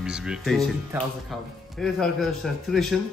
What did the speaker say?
Biz bir Çay içelim. Gitti, azı kaldı. Evet arkadaşlar, tıraşın.